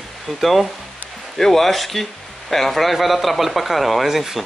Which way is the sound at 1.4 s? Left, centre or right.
Centre.